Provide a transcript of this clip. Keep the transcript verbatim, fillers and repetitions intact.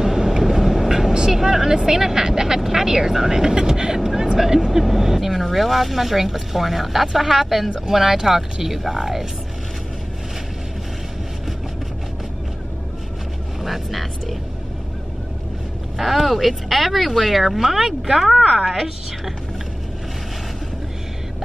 She had on a Santa hat that had cat ears on it. That was fun. I didn't even realize my drink was pouring out. That's what happens when I talk to you guys. Well, that's nasty. Oh, it's everywhere. My gosh.